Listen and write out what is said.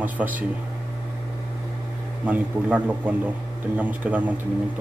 Más fácil manipularlo cuando tengamos que dar mantenimiento.